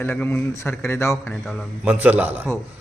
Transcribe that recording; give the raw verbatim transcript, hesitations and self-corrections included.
मग सरकारी दवाखान्यात आलो आम्ही. मंचरला आला? हो.